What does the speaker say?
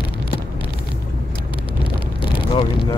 هنا وين.